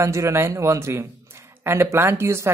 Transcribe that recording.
10913, and plant use.